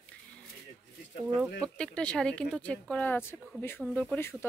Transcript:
পুরো প্রত্যেকটা শাড়ি কিন্তু চেক করা আছে, খুবই সুন্দর করে সুতা।